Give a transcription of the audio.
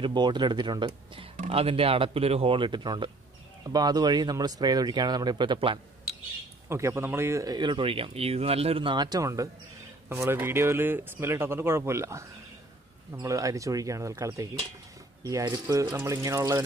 ഒരു ബോട്ടിലെടുത്തിട്ടുണ്ട്, അതിന്റെ അടപ്പിലൊരു ഹോൾ ഇട്ടിട്ടുണ്ട്. അപ്പോൾ അതുവഴി നമ്മൾ സ്പ്രേ ചെയ്ത് ഒഴിക്കാനാണ് നമ്മുടെ ഇപ്പോഴത്തെ പ്ലാൻ. ഓക്കെ, അപ്പോൾ നമ്മൾ ഇതിലോട്ട് ഒഴിക്കാം. ഇത് നല്ലൊരു നാറ്റമുണ്ട്, നമ്മൾ വീഡിയോയിൽ സ്മെല്ലിട്ടാത്തതുകൊണ്ട് കുഴപ്പമില്ല. നമ്മൾ അരിച്ചൊഴിക്കുകയാണ് തൽക്കാലത്തേക്ക്. ഈ അരിപ്പ് നമ്മളിങ്ങനെയുള്ള